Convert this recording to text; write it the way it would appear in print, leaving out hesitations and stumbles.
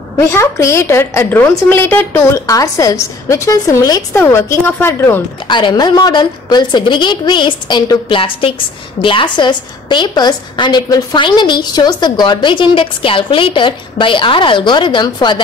We have created a drone simulator tool ourselves which will simulate the working of our drone. Our ML model will segregate waste into plastics, glasses, papers, and it will finally shows the garbage index calculated by our algorithm for the